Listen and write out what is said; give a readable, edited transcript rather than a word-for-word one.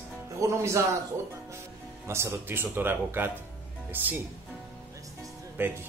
Εγώ νόμιζα. Να σε ρωτήσω τώρα εγώ κάτι. Εσύ πέτυχες;